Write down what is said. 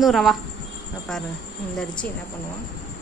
வா. பாருங்க, இந்த அடிச்சு என்ன பண்ணுவான்.